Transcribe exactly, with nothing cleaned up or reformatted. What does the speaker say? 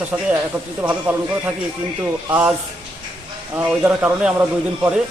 সাথে একত্রিতভাবে পালন করে থাকি, কিন্তু আজ ওয়েদারের কারণে আমরা দুই দিন পরে।